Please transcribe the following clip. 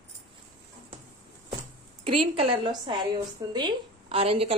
Green కలర్లో శారీ వస్తుంది, orange colour.